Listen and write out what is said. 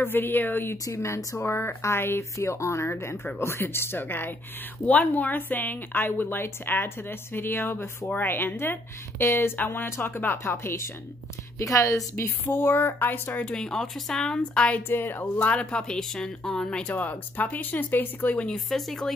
Video YouTube mentor, I feel honored and privileged, okay? One more thing I would like to add to this video before I end it is I want to talk about palpation. Because before I started doing ultrasounds, I did a lot of palpation on my dogs. Palpation is basically when you physically